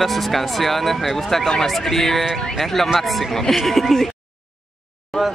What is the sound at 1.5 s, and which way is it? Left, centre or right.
Car alarm, centre.